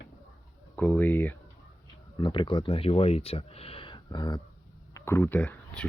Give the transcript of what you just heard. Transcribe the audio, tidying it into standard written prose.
Коли, наприклад, нагрівається, круте цю.